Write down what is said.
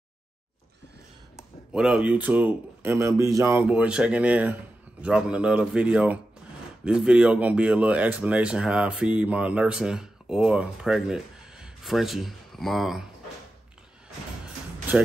What up, YouTube? MMB Jones Boy checking in, dropping another video. This video gonna be a little explanation how I feed my nursing or pregnant Frenchie mom. Check.